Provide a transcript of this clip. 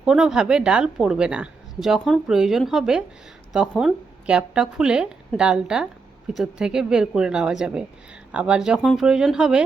কোনোভাবে ডাল পড়বে না। যখন প্রয়োজন হবে তখন ক্যাপটা খুলে ডালটা ভিতর থেকে বের করে নেওয়া যাবে। আবার যখন প্রয়োজন হবে।